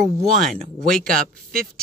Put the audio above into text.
1, wake up 15